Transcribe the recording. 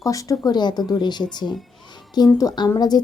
কষ্ট করে এত দূর এসেছে, কিন্তু আমরা যে।